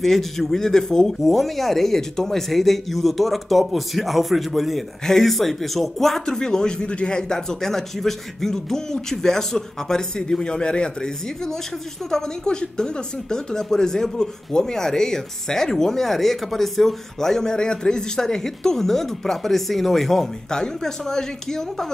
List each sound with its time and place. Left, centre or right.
0.0 s speech: centre
5.0 s speech: centre
6.2 s speech: centre